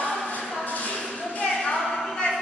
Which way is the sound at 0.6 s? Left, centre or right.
Left.